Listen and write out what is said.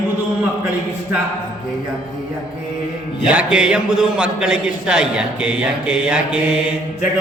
ಎಂಬುದು ಮಕ್ಕಳಿಗಿಷ್ಟ. ಯಾಕೆ ಯಾಕೆ ಯಾಕೆ? ಯಾಕೆ ಎಂಬುದು ಮಕ್ಕಳಿಗಿಷ್ಟ. ಯಾಕೆ ಯಾಕೆ ಯಾಕೆ? ಜಗ.